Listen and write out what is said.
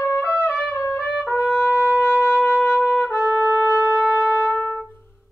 (no speech)